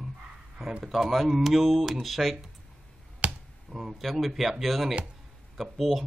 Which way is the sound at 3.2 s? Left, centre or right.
Right.